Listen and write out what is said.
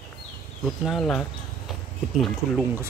รถน่ารัก อุดหนุนคุณลุงเขา